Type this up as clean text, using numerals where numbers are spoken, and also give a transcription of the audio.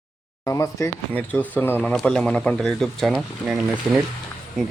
నమస్తే, మీరు చూస్తున్నది మనపల్లె మన పంటల యూట్యూబ్ ఛానల్. నేను మీ సునీల్.